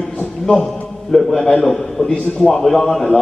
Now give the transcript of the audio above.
Nå løper jeg mellom, og disse to andre gangene.